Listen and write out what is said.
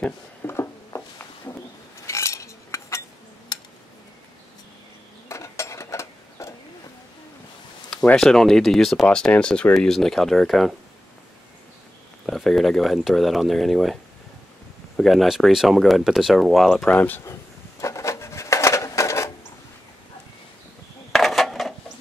We actually don't need to use the pot stand since we were using the Caldera cone. But I figured I'd go ahead and throw that on there anyway. We got a nice breeze, so I'm gonna go ahead and put this over while it primes.